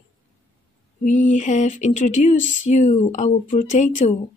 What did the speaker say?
We have introduced you our potato.